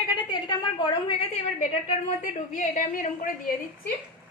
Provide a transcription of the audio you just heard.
এখানে তেলটা আমার গরম হয়ে গেছে, এবার বেটারটার মধ্যে ডুবিয়ে এটা আমি এরকম করে দিয়ে দিচ্ছি।